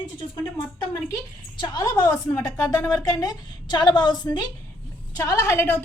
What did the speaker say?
నుంచి చూసుకుంటే మొత్తం మనకి చాలా బాగా వస్తుంది అనమాట. కర్దాన వర్క్ అండ్ చాలా బాగా వస్తుంది, చాలా హైలైట్ అవుతుంది.